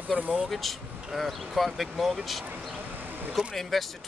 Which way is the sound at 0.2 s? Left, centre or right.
Right.